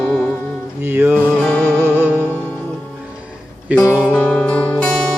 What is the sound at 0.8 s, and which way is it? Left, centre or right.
Music, right.